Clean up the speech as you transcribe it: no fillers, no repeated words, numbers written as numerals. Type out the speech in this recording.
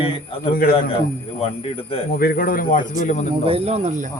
അത് നിർത്തിയതാക്കാം. ഇത് വണ്ടി എടുത്ത് മൊബൈൽ കൂടെ വല്ലതും വാട്സപ്പിൽ വല്ലതും വന്നിട്ടുണ്ടോ? മൊബൈലിൽ വന്നിട്ടില്ല.